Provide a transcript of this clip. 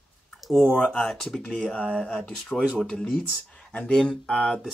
Or typically destroys or deletes. And then the